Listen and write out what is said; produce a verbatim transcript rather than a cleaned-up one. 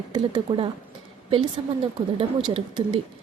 వ్యక్తులతో కూడా పెళ్లి సంబంధం కుదరడము జరుగుతుంది.